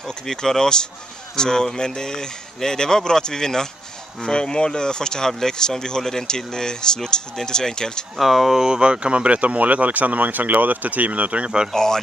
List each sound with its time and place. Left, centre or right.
0.3 s speech: centre
8.2 s speech: centre
8.6 s speech: centre
11.7 s speech: centre